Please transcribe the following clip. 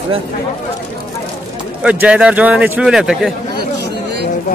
O Jaydarjoni necha pul bo'lyapti aka?